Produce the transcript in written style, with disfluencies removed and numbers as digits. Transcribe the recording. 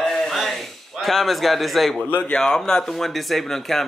Comments got disabled. Look, y'all, I'm not the one disabling comments.